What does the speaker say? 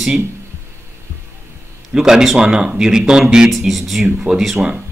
See, look at this one now. The return date is due for this one.